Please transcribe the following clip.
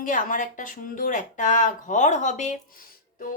আমার একটা সুন্দর একটা ঘর হবে। তো।